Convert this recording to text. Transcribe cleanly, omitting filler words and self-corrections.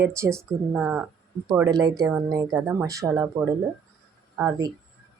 చేసుకున్న పొడులు అయితే ఉన్నాయి కదా, మసాలా పొడులు అవి.